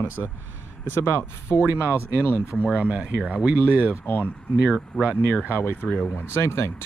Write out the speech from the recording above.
It's about 40 miles inland from where I'm at here. We live right near Highway 301. Same thing,